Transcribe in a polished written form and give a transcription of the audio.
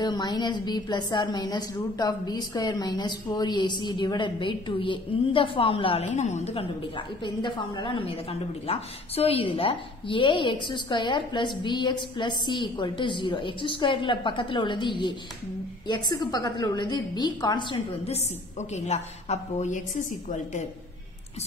Minus b plus or minus root of b square minus 4ac divided by 2a. இந்த ஃபார்முலாலையும் நம்ம வந்து கண்டுபிடிக்கலாம். இப்போ இந்த ஃபார்முலால நம்ம இதை கண்டுபிடிக்கலாம். ஸோ இதுல a x square plus bx plus c equal to 0. X ஸ்கொயர்ல பக்கத்தில் உள்ளது ஏ, எக்ஸுக்கு பக்கத்தில் உள்ளது பி, கான்ஸ்டன்ட் வந்து சி. ஓகேங்களா? அப்போ X is equal to